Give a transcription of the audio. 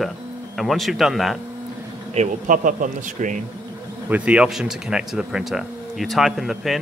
And once you've done that, it will pop up on the screen with the option to connect to the printer. You type in the PIN.